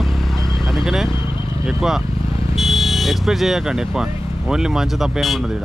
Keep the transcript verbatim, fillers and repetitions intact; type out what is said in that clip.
అందుకనే ఎక్కువ ఎక్స్పెక్ట్ చేయకండి ఎక్కువ, ఓన్లీ మంచి తప్ప ఏమి ఉండదు ఇక్కడ.